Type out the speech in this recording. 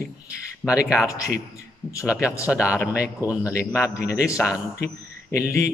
Ma recarci sulla piazza d'Arme con le immagini dei santi e lì.